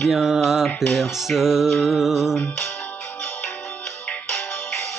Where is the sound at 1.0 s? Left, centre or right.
Centre.